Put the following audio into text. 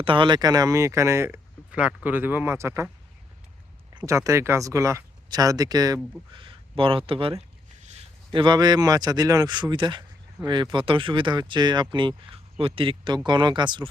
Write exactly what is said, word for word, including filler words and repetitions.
তাহলে এখানে আমি এখানে ফ্ল্যাট করে দেবো মাচাটা, যাতে গাছগুলা চারিদিকে বড় হতে পারে। এভাবে মাচা দিলে অনেক সুবিধা। প্রথম সুবিধা হচ্ছে আপনি অতিরিক্ত ঘন গাছ।